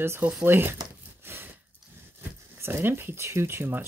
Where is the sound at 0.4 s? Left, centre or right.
Right.